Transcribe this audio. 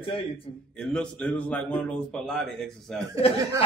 Tell you to. It looks like one of those Pilates exercises.